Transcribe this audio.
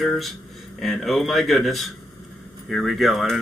And oh my goodness, here we go. I don't